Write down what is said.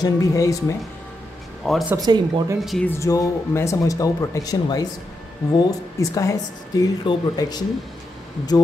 भी है इसमें। और सबसे इम्पोर्टेंट चीज़ जो मैं समझता हूँ प्रोटेक्शन वाइज, वो इसका है steel to protection, जो।